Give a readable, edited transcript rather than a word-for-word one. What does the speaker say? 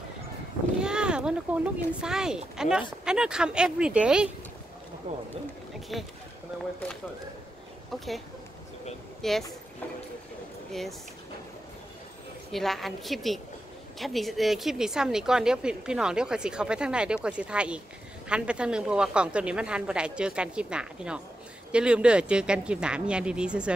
Yeah, wanna go look inside. I not come every day. Go on then. Okay. Can I wait outside? Okay. It's okay. Yes. Yes. นี่ละอันคลิปนี้ คลิปนี้ซ้ำนี่ก่อน เดี๋ยวพี่น้อง เดี๋ยวข้อยสิเข้าไปทางใน เดี๋ยวข้อยสิถ่ายอีก หันไปทางหนึ่ง เพราะว่ากล้องตัวนี้มันหันบ่ได้ เจอกันคลิปหน้าพี่น้อง อย่าลืมเด้อ เจอกันคลิปหน้า มีหยังดีๆ สวยๆ